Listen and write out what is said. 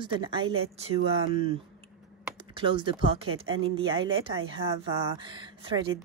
Used an eyelet to close the pocket, and in the eyelet I have threaded